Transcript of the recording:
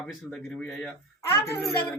ఆఫీసుల దగ్గర పోయి అయ్యా నాకు ఇల్లు లేదని.